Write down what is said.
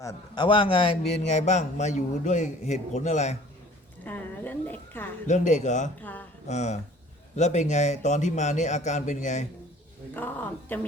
เอาว่าไงเป็นไงบ้างมาอยู่ด้วยเหตุผลอะไร เรื่องเด็กค่ะ เรื่องเด็กเหรอ ค่ะ แล้วเป็นไงตอนที่มานี่อาการเป็นไง ก็จะ